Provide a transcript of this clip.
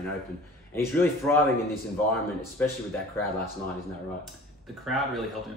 Open. And he's really thriving in this environment, especially with that crowd last night, isn't that right? The crowd really helped him.